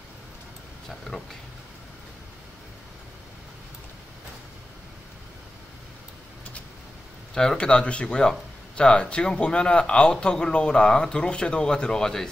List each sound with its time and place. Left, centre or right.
0.8 s speech: centre
7.5 s speech: centre